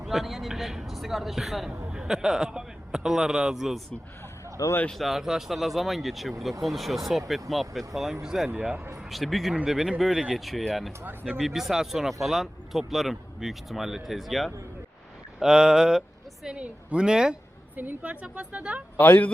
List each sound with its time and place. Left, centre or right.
0.0 s a man's voice: centre
4.9 s speech: centre
15.4 s speech: centre
17.7 s speech: right
18.9 s a woman's voice: left